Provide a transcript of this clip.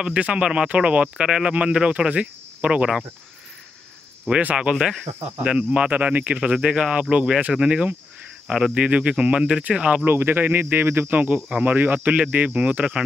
अब दिसंबर मा थोड़ा बहुत करेला मंदिर थोड़ा सी प्रोग्राम वे साकुल थे। जन माता रानी कृपा से देखा आप लोग भी ऐ सकते इखम। और दीदी की मंदिर च, आप लोग भी देखा इन्हीं देवी देवताओं को, हमारी अतुल्य देवभूमि उत्तराखंड।